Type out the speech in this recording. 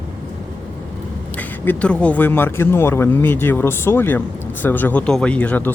Від торгової марки Норвен мідії в розсолі, це вже готова їжа до